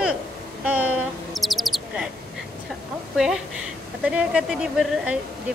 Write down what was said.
Apa ya? Atau dia kata dia.